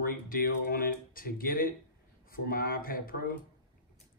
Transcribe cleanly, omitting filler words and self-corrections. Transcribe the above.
Great deal on it to get it for my iPad Pro.